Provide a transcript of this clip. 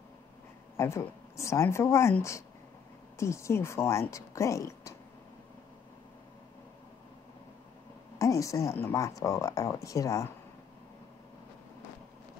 It's time for lunch. DQ for lunch. Great. I didn't say it in the bathroom, you know.